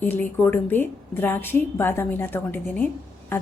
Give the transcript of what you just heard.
ಇಲ್ಲಿ ಗೋಡಂಬಿ, ದ್ರಾಕ್ಷಿ, ಬಾದಾಮಿನ ತೊಗೊಂಡಿದ್ದೀನಿ.